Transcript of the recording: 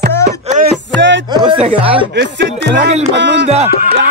الست. بص يا جدعان، الست الراجل المجنون ده.